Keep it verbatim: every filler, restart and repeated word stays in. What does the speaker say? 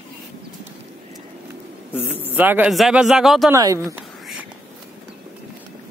যাইবার জায়গাও তো নাই।